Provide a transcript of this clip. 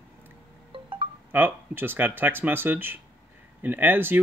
Oh, just got a text message. And as you